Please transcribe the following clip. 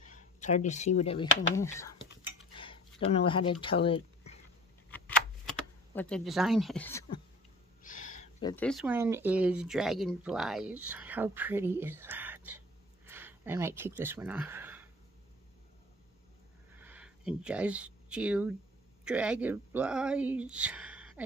It's hard to see what everything is. Don't know how to tell it what the design is. But this one is dragonflies. How pretty is that? I might take this one off. And just do dragonflies. I